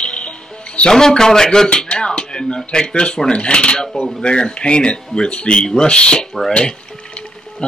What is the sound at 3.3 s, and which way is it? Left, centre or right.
Speech, left.